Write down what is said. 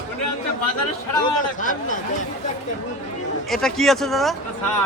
এটা কি আছে দাদা?